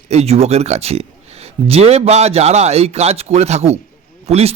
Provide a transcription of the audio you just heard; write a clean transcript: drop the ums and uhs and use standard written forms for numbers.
এই যুবকের কাছে। যে বা যারা এই কাজ করে থাকুক, পুলিশ।